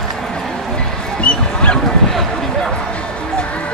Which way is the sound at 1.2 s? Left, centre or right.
Left.